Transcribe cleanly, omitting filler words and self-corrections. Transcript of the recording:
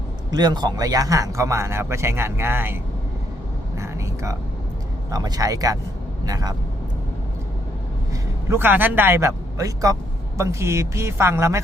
เรื่องของระยะห่างเข้ามานะครับ ก็ใช้งานง่าย นะนี่ก็ เรามาใช้กันนะครับ ลูกค้าท่านใดแบบเอ้ยก็บางทีพี่ฟังแล้วไม่